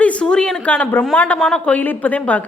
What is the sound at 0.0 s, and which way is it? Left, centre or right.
A woman's voice, centre.